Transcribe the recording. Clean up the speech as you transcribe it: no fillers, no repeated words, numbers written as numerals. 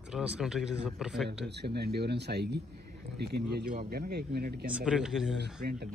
Cross country के लिए perfect है, उसके अंदर एंड्योरेंस आएगी। लेकिन ये जो आप कहना कि 1 मिनट के अंदर स्प्रिंट के लिए स्प्रिंट।